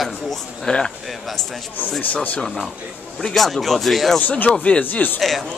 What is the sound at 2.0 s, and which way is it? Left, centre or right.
Speech, left.